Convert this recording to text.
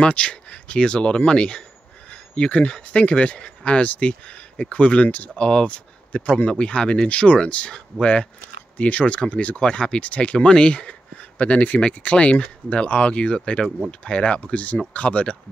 Much, here's a lot of money. You can think of it as the equivalent of the problem that we have in insurance, where the insurance companies are quite happy to take your money, but then if you make a claim, they'll argue that they don't want to pay it out because it's not covered.